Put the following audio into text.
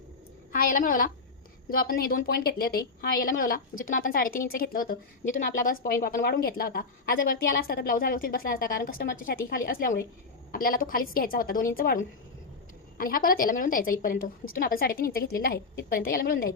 हा याला मिळवला, जो आपण हे दोन पॉईंट घेतले होते, हा याला मिळवला जिथून आपण 3.5 इंच घेतलं होतं, जिथून आपला बस पॉईंट आपण वाढून घेतला होता. हा जर वरती आला असता तर ब्लाऊज हा व्यवस्थित बसला असता, कारण कस्टमरची छाती खाली असल्यामुळे आपल्याला तो खालीच घ्यायचा होता 2 इंच वाढून. आणि हा परत याला मिळून द्यायचा इथपर्यंत, जिथून आपण 3.5 इंच घेतलेला आहे तिथपर्यंत याला मिळून द्यायचा.